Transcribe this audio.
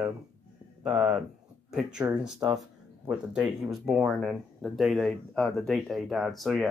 picture and stuff with the date he was born and the date that he died. So yeah.